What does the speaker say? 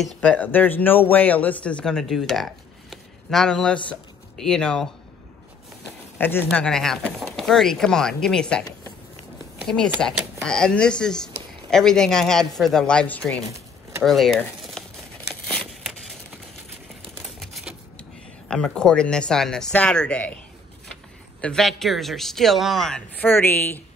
But there's no way Alista's going to do that. Not unless, you know, that's just not going to happen. Ferdy, come on. Give me a second. Give me a second. And this is everything I had for the live stream earlier. I'm recording this on a Saturday. The vectors are still on. Ferdy.